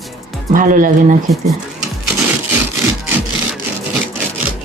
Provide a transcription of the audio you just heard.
ভালো লাগে না খেতে।